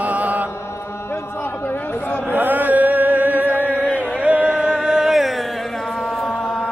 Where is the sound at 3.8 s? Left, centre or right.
Left.